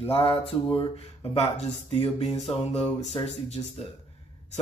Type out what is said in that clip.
Lied to her about just still being so in love with Cersei, just to.